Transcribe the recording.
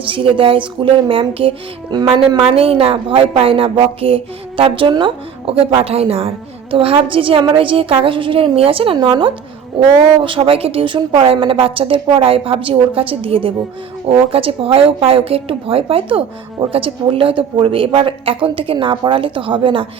ছিঁড়ে দেয়, স্কুলের ম্যামকে মানে মানেই না, ভয় পায় না, বকে, তার জন্য ওকে পাঠায় না আর। তো ভাবছি যে আমার ওই যে কাকা শ্বশুরের মেয়ে আছে না, ননদ, ও সবাইকে টিউশন পড়ায়, মানে বাচ্চাদের পড়ায়, ভাবছি ওর কাছে দিয়ে দেবো। ওর কাছে ভয়ও পায়, ওকে একটু ভয় পায় তো, ওর কাছে পড়লে হয়তো পড়বে। এবার এখন থেকে না পড়ালে তো হবে না।